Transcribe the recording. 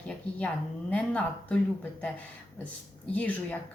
Як і я, не надто любите їжу, яка